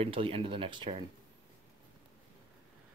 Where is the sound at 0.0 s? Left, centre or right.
Right.